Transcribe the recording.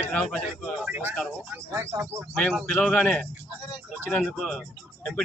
గ్రామ ప్రజలకు నమస్కారం. మేము పిలవగానే వచ్చినందుకు ఎంపీ.